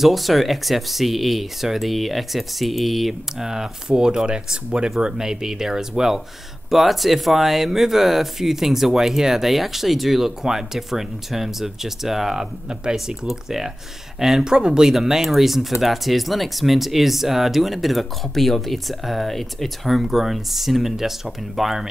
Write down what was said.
Also XFCE, so the XFCE 4.x, whatever it may be there as well. But if I move a few things away here, they actually do look quite different in terms of just a basic look there. And probably the main reason for that is Linux Mint is doing a bit of a copy of its homegrown Cinnamon desktop environment.